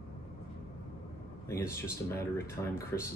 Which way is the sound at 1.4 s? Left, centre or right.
Centre.